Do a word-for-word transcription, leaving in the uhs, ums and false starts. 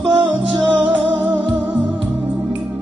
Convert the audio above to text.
Bacha.